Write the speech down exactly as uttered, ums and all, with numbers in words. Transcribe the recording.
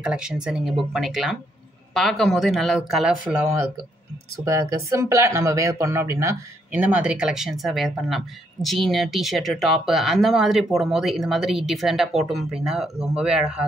கலெக்ஷன்ஸை நீங்கள் புக் பண்ணிக்கலாம். பார்க்கும் போது நல்லா கலர்ஃபுல்லாகவும் இருக்குது, சூப்பராக இருக்குது. சிம்பிளாக நம்ம வேர் பண்ணோம் அப்படின்னா இந்த மாதிரி கலெக்ஷன்ஸை வேர் பண்ணலாம். ஜீனு, T shirt, top அந்த மாதிரி போடும்போது இந்த மாதிரி டிஃப்ரெண்ட்டாக போட்டோம் அப்படின்னா ரொம்பவே அழகாக.